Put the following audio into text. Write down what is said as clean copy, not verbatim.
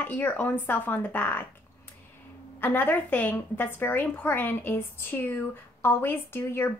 Pat your own self on the back. Another thing that's very important is to always do your